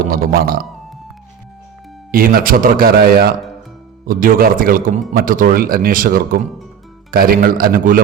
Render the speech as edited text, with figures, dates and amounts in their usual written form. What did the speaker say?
ുമാണ്. ഈ നക്ഷത്രക്കാരായ ഉദ്യോഗാർത്ഥികൾക്കും മറ്റു തൊഴിൽ അന്വേഷകർക്കും കാര്യങ്ങൾ അനുകൂലം.